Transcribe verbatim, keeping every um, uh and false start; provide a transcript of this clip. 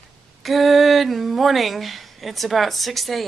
Good morning. It's about six A